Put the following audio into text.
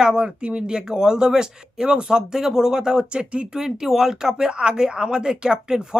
আমার টিম ইন্ডিয়াকে all the best. এবং সব থেকে বড় কথা হচ্ছে টি-20 ওয়ার্ল্ড কাপের আগে আমাদের ক্যাপ্টেন।